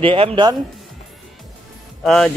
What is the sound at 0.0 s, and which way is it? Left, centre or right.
Speech, centre.